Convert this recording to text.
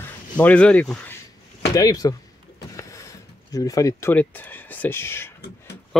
Dans les allées, quoi. C'est terrible, ça. Je vais lui faire des toilettes sèches.